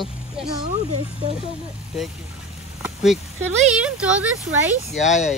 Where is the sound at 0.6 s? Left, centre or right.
Centre.